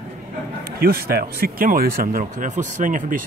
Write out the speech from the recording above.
Just det, cykeln var ju sönder också. Jag får svänga förbi.